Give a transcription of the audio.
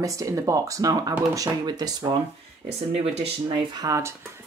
Missed it in the box, and I will show you with this one. It's a new addition they've had.